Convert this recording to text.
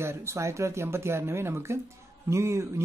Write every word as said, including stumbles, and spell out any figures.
ஆறு. ஸோ ஆயிரத்தி தொள்ளாயிரத்தி எண்பத்தி ஆறுனவே நமக்கு நியூ.